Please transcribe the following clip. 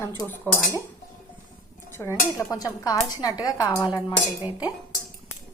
మనం చూసుకోవాలి. చూడండి, ఇట్లా కొంచెం కాల్చినట్టుగా కావాలన్నమాట ఇవైతే.